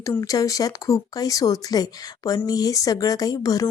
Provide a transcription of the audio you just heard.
तुमच्या आयुष्यात खूप काही सोचलंय, पण मी हे सगळं काही भरून.